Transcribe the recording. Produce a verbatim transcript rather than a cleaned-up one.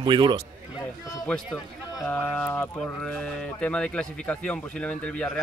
Muy duros. Hombre, por supuesto. Uh, por eh, tema de clasificación, posiblemente el Villarreal.